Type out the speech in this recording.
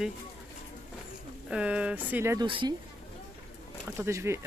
C'est LED aussi. Attendez, je vais